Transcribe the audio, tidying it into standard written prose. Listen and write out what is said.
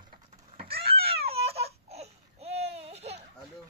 الو.